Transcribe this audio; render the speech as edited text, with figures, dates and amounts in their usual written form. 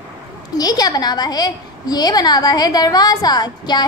ये क्या बना हुआ है? ये बना हुआ है दरवाज़ा। क्या?